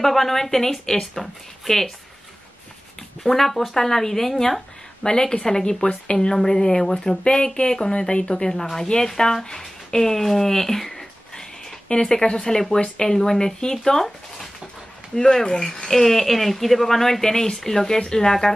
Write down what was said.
Papá Noel tenéis esto, que es una postal navideña, ¿vale? Que sale aquí pues el nombre de vuestro peque, con un detallito que es la galleta. En este caso sale pues el duendecito. Luego, en el kit de Papá Noel tenéis lo que es la carta.